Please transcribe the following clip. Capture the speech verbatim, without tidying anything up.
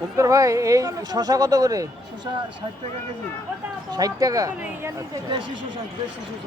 মুক্তার ভাই, এই শশা কত করে? শসা ষাট টাকা কেজি। ষাট টাকা। দেশি শসা, দেশি শসা।